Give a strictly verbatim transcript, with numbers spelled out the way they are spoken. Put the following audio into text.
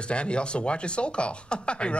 He also watches Soul Call. Hi,